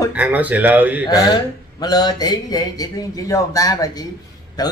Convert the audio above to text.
Ăn nói xì lơ với trời. Ừ, mà lừa chị cái gì, chị vô người ta rồi chị.